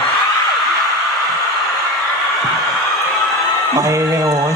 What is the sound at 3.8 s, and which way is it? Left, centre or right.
Speech, right.